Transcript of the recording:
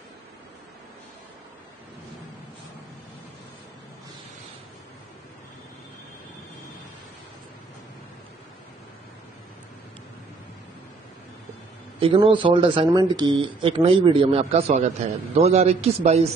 IGNOU solved assignment की एक नई वीडियो में आपका स्वागत है। 2021-22।